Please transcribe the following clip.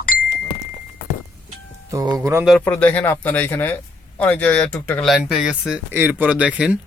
তো ঘুরান দেওয়ার পরে দেখেন আপনারা এখানে অনেক জায়গায় টুকটাক লাইন পেয়ে গেছে। এরপরে দেখেন।